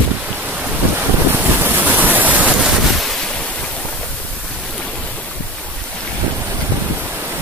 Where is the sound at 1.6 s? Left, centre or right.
Right.